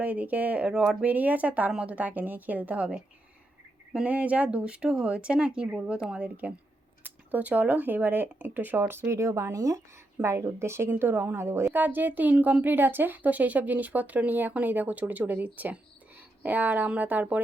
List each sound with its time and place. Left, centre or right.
0.0 s speech: right
4.0 s a woman's voice: right
6.2 s speech: right
10.8 s speech: right
11.3 s speech: right